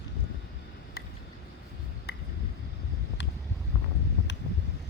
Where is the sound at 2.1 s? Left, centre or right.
Left.